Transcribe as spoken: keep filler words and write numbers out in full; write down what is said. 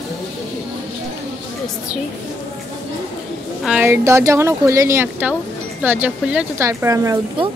S three. আর দরজা এখনো খোলেনি একটাও, দরজা খুললে তো তারপর আমরা উঠবো।